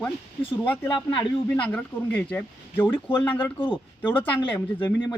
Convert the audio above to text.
पण ती सुरुवातीला आपण आडवी उभी नांगरट करून घ्यायची आहे. जेवढी खोल नांगरट करू तेवढं चांगलं आहे, म्हणजे जमिनीमध्ये.